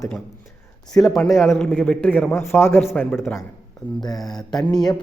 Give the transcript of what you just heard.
பார்த்துக்கலாம். சில பண்ணையாளர்கள் மிக வெற்றிகரமாக ஃபாகர்ஸ் பயன்படுத்துகிறாங்க. அந்த தண்ணியை.